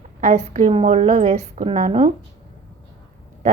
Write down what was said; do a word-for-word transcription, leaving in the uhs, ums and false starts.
Ice cream మోల్డ్లో వేసుకున్నాను.